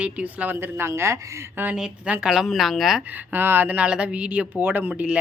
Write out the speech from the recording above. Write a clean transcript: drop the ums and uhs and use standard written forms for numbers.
ரிலேட்டிவ்ஸ்லாம் வந்திருந்தாங்க. நேற்று தான் கிளம்புனாங்க. அதனால தான் வீடியோ போட முடியல.